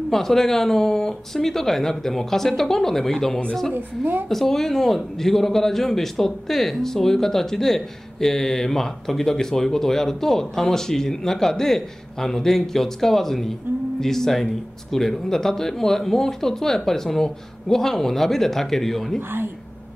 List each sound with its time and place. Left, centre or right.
0.1 s a man's voice: centre
3.7 s a woman's voice: right
4.3 s a man's voice: centre